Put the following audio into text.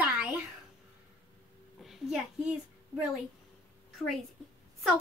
Yeah, he's really crazy. So.